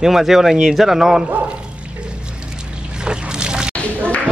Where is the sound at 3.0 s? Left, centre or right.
Centre.